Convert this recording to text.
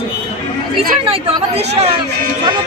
কিছুই নয় তো আমাদের।